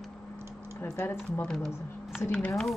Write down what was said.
But I bet its mother loves it. So do you know